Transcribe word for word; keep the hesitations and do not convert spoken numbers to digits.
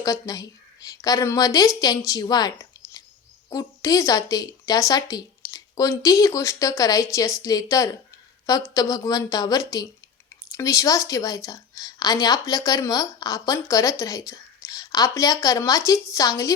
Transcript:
शकत नाही, कारण मध्येच त्यांची वाट कुठे जाते. त्यासाठी कोणतीही गोष्ट करायची असले तर फक्त भगवंतावरती विश्वास ठेवायचा आणि आपलं कर्म आपण करत राहायचं. आपल्या कर्माची चांगली.